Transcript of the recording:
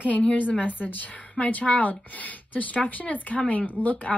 Okay, and here's the message. My child, destruction is coming. Look up.